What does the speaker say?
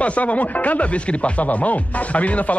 Passava a mão. Cada vez que ele passava a mão, a menina falava.